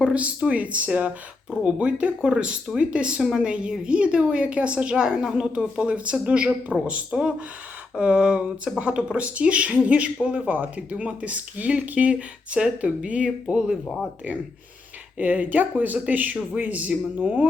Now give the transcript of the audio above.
Користується, пробуйте, користуйтесь. У мене є відео, як я саджаю на гнотовий полив. Це дуже просто. Це багато простіше, ніж поливати. Думати, скільки це тобі поливати. Дякую за те, що ви зі мною.